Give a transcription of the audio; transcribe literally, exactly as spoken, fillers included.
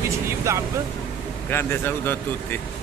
Amici di U D A B. Grande saluto a tutti.